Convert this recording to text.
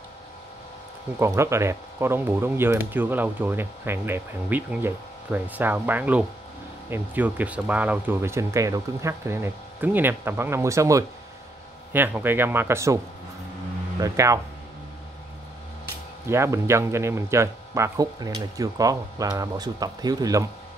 Cũng còn rất là đẹp, có đóng bụi đóng dơ em chưa có lau chùi nè, hàng đẹp hàng VIP cũng vậy, về sau bán luôn. Em chưa kịp spa lau chùi vệ sinh, cây độ cứng hắc thì này cứng như anh em, tầm khoảng 50 60 nha. Một cây Gamakatsu đời cao, giá bình dân cho anh em mình chơi, ba khúc anh em là chưa có hoặc là bộ sưu tập thiếu thì lụm.